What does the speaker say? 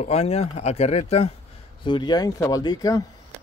Aña, Aquerreta, Zuriain, Zabaldika.